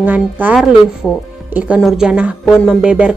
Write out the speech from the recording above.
Dengan Carlivo, Ikke Nurjanah pun membeberkan.